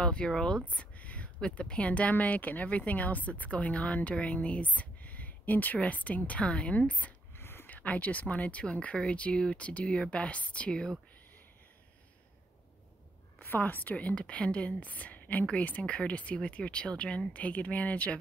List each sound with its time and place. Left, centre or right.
0.0 s speech: centre
7.3 s speech: left; by 11.0 s centre
13.4 s speech: left